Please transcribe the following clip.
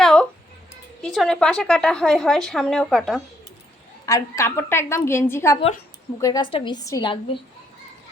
পিছনে পাশে কাটা হয়, সামনেও কাটা। আর কাপড়টা একদম গেঞ্জি কাপড়, বুকের কাছটা বিশ্রী লাগবে।